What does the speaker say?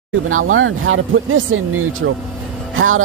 And I learned how to put this in neutral, how to